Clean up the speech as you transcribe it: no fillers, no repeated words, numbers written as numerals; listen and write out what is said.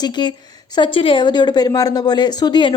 സച്ചി രേവതിയോട് പെരുമാറുന്ന പോലെ സുധി.